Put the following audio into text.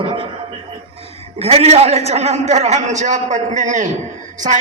घरी आल्याच्या नंतर आमच्या पत्नीने.